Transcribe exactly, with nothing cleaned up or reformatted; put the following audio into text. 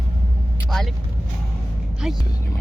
Валік.